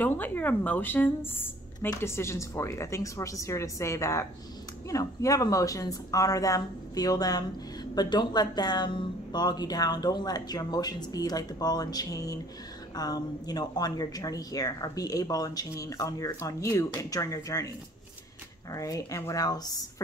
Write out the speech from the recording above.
Don't let your emotions make decisions for you. I think Source is here to say that, you know, you have emotions, honor them, feel them, but don't let them bog you down. Don't let your emotions be like the ball and chain, you know, on your journey here, or be a ball and chain on you during your journey. All right. And what else? For